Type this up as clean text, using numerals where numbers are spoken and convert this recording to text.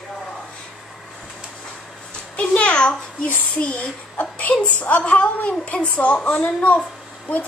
And now you see a pencil, a Halloween pencil on a with